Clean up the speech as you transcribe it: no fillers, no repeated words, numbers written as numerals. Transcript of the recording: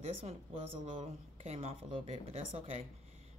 This one was a little, came off a little bit, but that's okay.